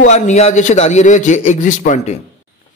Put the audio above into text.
আর নিয়াজ এসে দাঁড়িয়ে রয়েছে এক্সিস্ট পয়েন্টে।